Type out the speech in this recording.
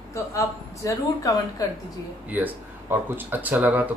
तो आप जरूर कमेंट कर दीजिए। यस, और कुछ अच्छा लगा तो।